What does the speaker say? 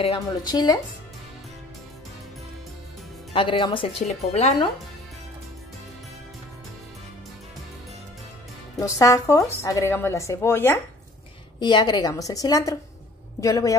Agregamos los chiles, agregamos el chile poblano, los ajos, agregamos la cebolla y agregamos el cilantro. Yo le voy a